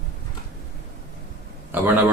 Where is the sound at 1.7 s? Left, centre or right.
Centre.